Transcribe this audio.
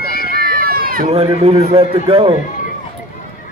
200 meters left to go.